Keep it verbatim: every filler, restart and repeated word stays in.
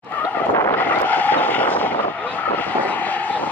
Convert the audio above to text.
(no speech)